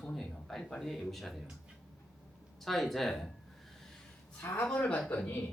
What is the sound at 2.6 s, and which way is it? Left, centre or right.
Speech, centre.